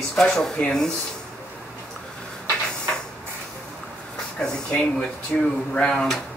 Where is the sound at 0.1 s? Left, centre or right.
Centre.